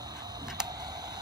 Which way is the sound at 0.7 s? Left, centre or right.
Centre.